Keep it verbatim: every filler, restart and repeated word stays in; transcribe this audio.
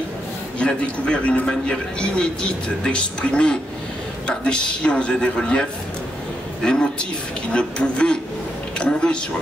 Il a découvert une manière inédite d'exprimer par des sillons et des reliefs les motifs qu'il ne pouvait trouver sur